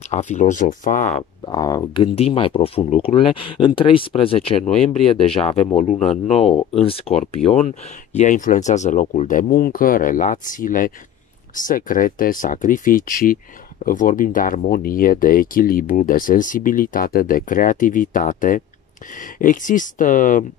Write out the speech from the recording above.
A filozofa, a gândi mai profund lucrurile. În 13 noiembrie deja avem o lună nouă în Scorpion, ea influențează locul de muncă, relațiile, secrete, sacrificii, vorbim de armonie, de echilibru, de sensibilitate, de creativitate. Există